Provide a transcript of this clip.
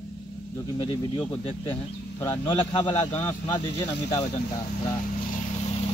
जो कि मेरी वीडियो को देखते हैं। थोड़ा नौलखा वाला गाना सुना दीजिए ना अमिताभ बच्चन का थोड़ा।